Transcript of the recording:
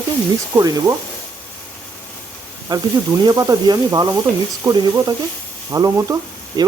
Mix করে নেব। আর কিছু ধনিয়া পাতা দিয়ে আমি ভালো মতো মিক্স করে নেব তাকে ভালো মতো।